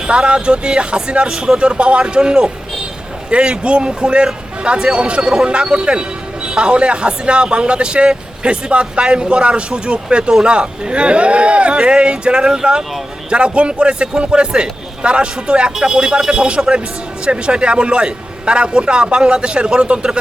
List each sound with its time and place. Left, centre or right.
0.1 s a man's voice: right